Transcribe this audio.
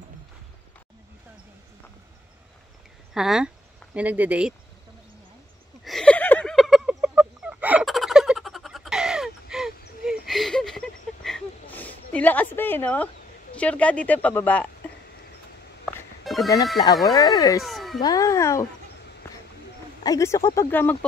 Ha? May nagde-date? Nilakas pa eh, no? Sure ka dito pababa? Ganda ng flowers. Wow! Ay, gusto ko pag magpa